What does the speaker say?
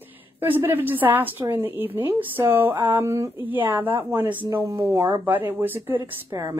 There was a bit of a disaster in the evening, so yeah, that one is no more, but it was a good experiment.